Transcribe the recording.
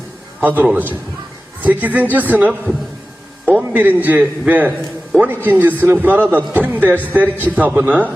Hazır olacak. 8. sınıf, 11. ve 12. sınıflara da tüm dersler kitabını.